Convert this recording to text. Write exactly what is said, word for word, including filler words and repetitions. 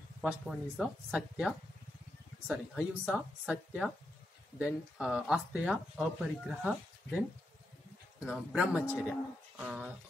First one is the Satya, sorry, Ahimsa, Satya, then uh, Asteya, Aparigraha, then uh, Brahmacharya. Uh,